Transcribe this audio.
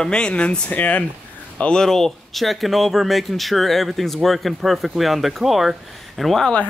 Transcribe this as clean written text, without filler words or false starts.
Maintenance and a little checking over, making sure everything's working perfectly on the car. And while I